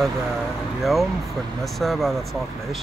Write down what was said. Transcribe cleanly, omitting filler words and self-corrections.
هذا اليوم في المساء بعد صلاة العشاء.